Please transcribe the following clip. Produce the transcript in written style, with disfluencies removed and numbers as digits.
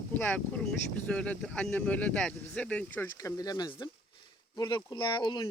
Kulağı kurumuş. Biz öyle, annem öyle derdi bize. Ben çocukken bilemezdim. Burada kulağı olunca.